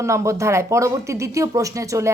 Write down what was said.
নম্বর ধারায়। পরবর্তী দ্বিতীয় প্রশ্নে চলে।